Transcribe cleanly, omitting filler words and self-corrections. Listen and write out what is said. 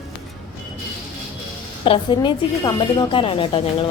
പ്രസന്നേച്ചിക്ക് കമ്മൽ നോക്കാനാണ് കേട്ടോ ഞങ്ങൾ.